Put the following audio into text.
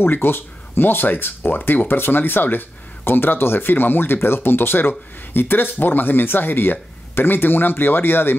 Públicos, mosaics o activos personalizables, contratos de firma múltiple 2.0 y tres formas de mensajería permiten una amplia variedad de